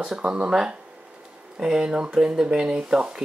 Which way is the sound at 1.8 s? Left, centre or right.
Right.